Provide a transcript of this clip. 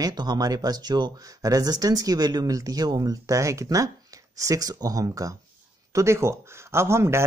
तो हमारे पास जो रेजिस्टेंस की वैल्यू मिलती है वो मिलता है कितना, 6 ओम का। तो देखो अब हम